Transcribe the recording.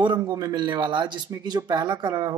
रंगों में मिलने वाला है, जिसमें कि जो पहला कलर।